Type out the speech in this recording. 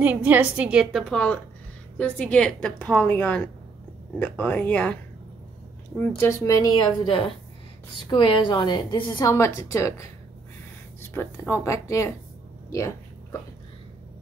Just to get the polygon. Yeah, just many of the squares on it. This is how much it took. Just put that all back there. Yeah.